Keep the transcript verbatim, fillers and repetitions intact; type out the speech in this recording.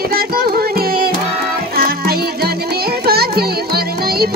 हुने आखै जन्मेपछि मर्नै।